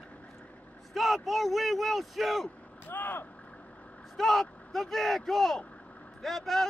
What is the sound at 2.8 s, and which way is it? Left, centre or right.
Speech, left.